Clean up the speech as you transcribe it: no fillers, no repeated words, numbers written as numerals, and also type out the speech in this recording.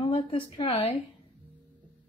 I'll let this dry.